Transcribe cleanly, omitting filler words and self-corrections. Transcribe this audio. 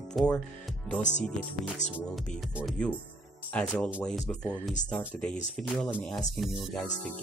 4, those Cydia tweaks will be for you. As always, before we start today's video, let me ask you guys to